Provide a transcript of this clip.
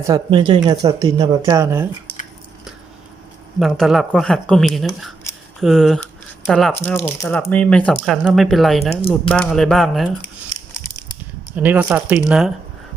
สัตว์ไม่ใช่งานซาตินนะปากกานะ บางตลับก็หักก็มีนะ คือตลับนะครับผมตลับไม่สำคัญนะไม่เป็นไรนะ หลุดบ้างอะไรบ้างนะ อันนี้ก็ซาตินนะ